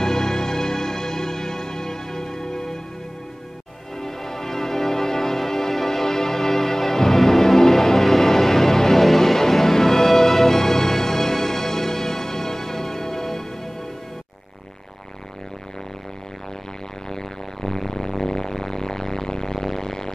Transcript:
(no speech)